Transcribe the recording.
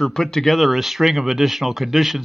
Put together a string of additional conditions.